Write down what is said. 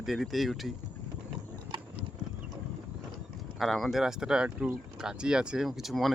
দেরিতেই উঠি। আর আমাদের রাস্তাটা একটু কাছেই আছে, কিছু মনে।